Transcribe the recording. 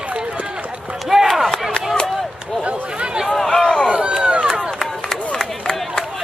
Yeah! Oh!